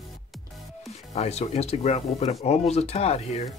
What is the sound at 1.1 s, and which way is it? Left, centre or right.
Speech, left.